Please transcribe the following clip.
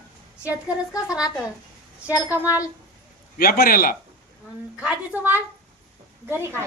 शेतकऱ्याच कसं राहतं, शेलका माल व्यापाऱ्याला. अन खादीचं माल घरी खाय.